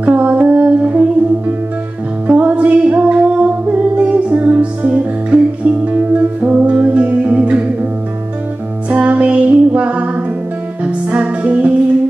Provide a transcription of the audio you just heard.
Color green, my body hope believes I'm still looking for you. Tell me why I'm stuck in.